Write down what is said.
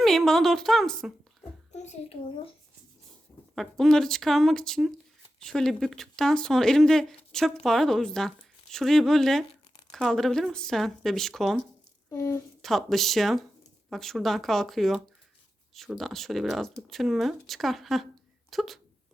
Miyim? Bana doğru tutar mısın? Nasıl doğru? Bak bunları çıkarmak için şöyle büktükten sonra elimde çöp vardı o yüzden. Şurayı böyle kaldırabilir misin bebişkom? Tatlışım. Bak şuradan kalkıyor. Şuradan şöyle biraz büktün mü? Çıkar. Heh. Tut.